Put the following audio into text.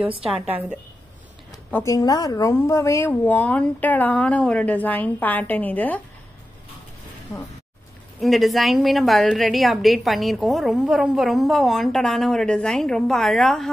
Start ஆகுது. ஓகேங்களா? ரொம்பவே வாண்டடான ஒரு டிசைன் பேட்டர்ன் இது. இந்த டிசைனுமே நம்ம ஆல்ரெடி அப்டேட் பண்ணியிருக்கோம். ரொம்ப ரொம்ப ரொம்ப வாண்டடான ஒரு டிசைன், ரொம்ப அழகாக.